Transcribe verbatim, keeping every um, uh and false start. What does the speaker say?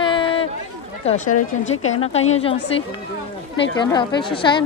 Cỡ sẽ được chuyện cái nó cái như trong xí. Này chuyện đó phải sai.